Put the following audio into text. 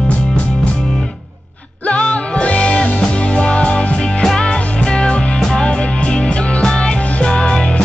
Long live the walls we crashed through, how the kingdom light shines.